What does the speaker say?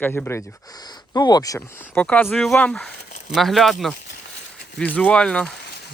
Гібридів. Ну, в общем, показую вам наглядно, візуально.